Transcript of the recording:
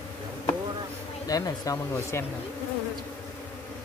Để mình cho mọi người xem nè.